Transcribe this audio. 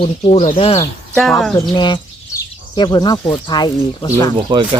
บุญปู่เหรอเด้อ จ้า ขอเพิ่นแน่เจ้าเพิ่นมาโปรดภัยอีกว่า เลย ซั่น บ่ค่อยกล้า